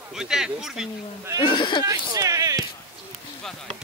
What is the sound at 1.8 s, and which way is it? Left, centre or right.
Speech, right.